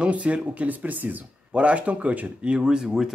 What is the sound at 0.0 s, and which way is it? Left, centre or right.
Speech, right.